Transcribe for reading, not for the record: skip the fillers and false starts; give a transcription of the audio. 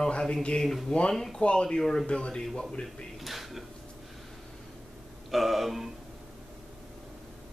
Having gained one quality or ability, what would it be?